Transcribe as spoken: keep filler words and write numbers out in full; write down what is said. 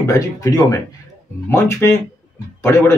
Magic video में मंच में बड़े बड़े।